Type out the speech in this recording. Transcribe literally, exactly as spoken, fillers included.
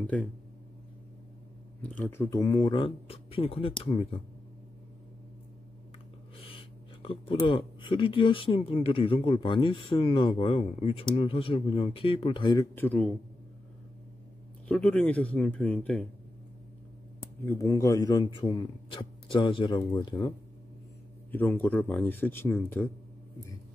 아주 normal한 two pin 커넥터입니다. 생각보다 쓰리디 하시는 분들이 이런 걸 많이 쓰나 봐요. 저는 사실 그냥 케이블 direct로 soldering해서 쓰는 편인데, 이게 뭔가 이런 좀 잡자재라고 해야 되나? 이런 거를 많이 쓰시는 듯. 네.